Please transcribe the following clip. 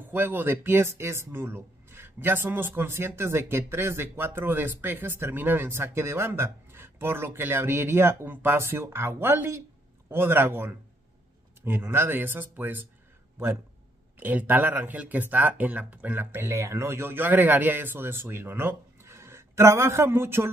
Juego de pies es nulo. Ya somos conscientes de que 3 de 4 despejes terminan en saque de banda, por lo que le abriría un paseo a Wally o Dragón. En una de esas, pues, bueno, el tal Rangel que está en la pelea, ¿no? Yo agregaría eso de su hilo, ¿no? Trabaja mucho.